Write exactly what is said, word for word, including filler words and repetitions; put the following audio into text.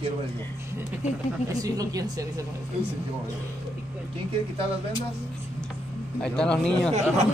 Quiero ver yo. Eso yo lo quiero hacer, dice el maestro. Sí, yo, ¿Quién quiere quitar las vendas? Ahí están los niños.